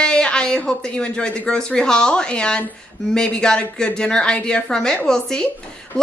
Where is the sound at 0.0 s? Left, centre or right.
Centre.